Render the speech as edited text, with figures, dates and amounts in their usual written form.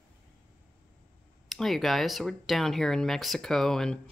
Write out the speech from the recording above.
Hi, you guys. So we're down here in Mexico, and